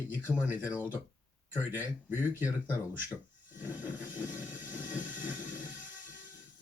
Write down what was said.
Yıkıma neden oldu. Köyde büyük yarıklar oluştu.